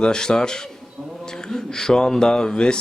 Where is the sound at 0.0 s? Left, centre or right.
Centre.